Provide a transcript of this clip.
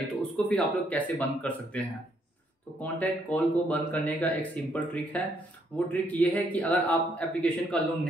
तो उसको फिर आप लोग कैसे बंद कर सकते हैं। तो कॉन्टैक्ट कॉल को बंद करने का एक सिंपल ट्रिक है। वो ट्रिक ये है कि अगर आप एप्लीकेशन का लोन